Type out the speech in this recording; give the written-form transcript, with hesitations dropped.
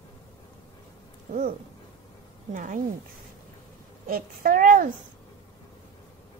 Ooh, nice. It's a rose.